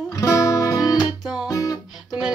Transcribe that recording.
Le temps de me